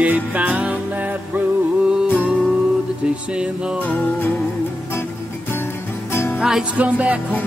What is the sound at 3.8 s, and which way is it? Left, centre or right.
Music, left.